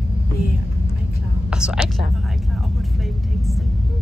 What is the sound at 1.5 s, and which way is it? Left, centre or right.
Vehicle, centre.